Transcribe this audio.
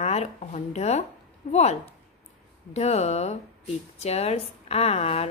Are on the wall. The pictures are.